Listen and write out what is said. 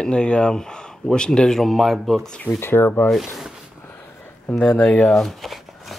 A Western Digital MyBook 3 terabyte, and then a